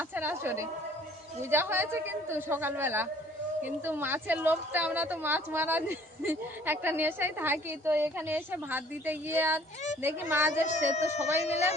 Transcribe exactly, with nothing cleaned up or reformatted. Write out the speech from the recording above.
মাছের আসরে পূজা হয়েছে কিন্তু সকালবেলা, কিন্তু মাছের লোভটা, আমরা তো মাছ মারার একটা নেশায় থাকি, তো এখানে এসে ভাত দিতে গিয়ে আর দেখি মাছ এসছে, তো সবাই মিলে।